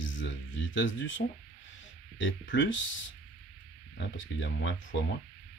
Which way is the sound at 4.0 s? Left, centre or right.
Left.